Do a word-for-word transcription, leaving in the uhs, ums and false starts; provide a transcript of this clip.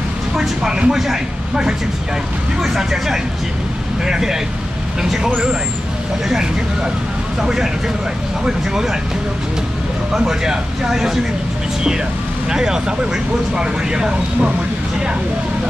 一尾一百两尾啥？莫开清起来，你买三只啥？是两个起来，两千块落来，三只啥两千落来，三尾啥两千落来，三尾两千块来，两千落。咱无食，这还啥物袂饲的啦？来哦，三尾尾我一百就卖你啊，莫讲莫卖你两千。